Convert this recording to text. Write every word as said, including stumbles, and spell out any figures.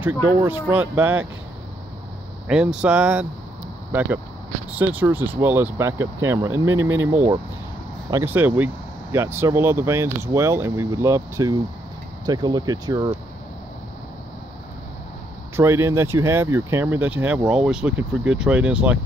Electric doors, front, back, and side, backup sensors, as well as backup camera, and many, many more. Like I said, we got several other vans as well, and we would love to take a look at your trade-in that you have, your Camry that you have. We're always looking for good trade-ins like